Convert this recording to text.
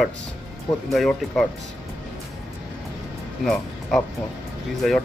Arch. Put in the aortic arch. No, up more. This is aortic.